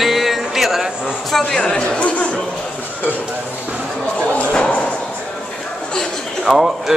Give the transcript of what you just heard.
Ledare. Född ledare. Ja.